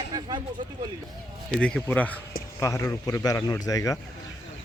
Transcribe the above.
এদিকে পুরা পাহাড়ের উপরে বেড়ানোর জায়গা।